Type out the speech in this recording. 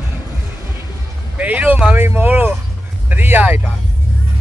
မေတို့မမီမိုးတို့တတိယရိုက်တာ။